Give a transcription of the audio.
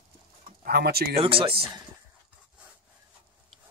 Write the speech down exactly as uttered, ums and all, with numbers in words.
It How much are you gonna looks like... miss?